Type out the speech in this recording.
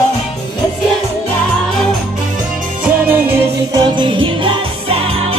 Let's get loud. Turn the music up to hear that sound.